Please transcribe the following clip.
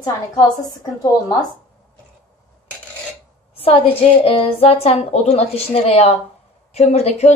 Tane kalsa sıkıntı olmaz. Sadece zaten odun ateşinde veya kömürde.